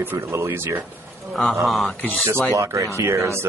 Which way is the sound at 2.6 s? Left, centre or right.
Right.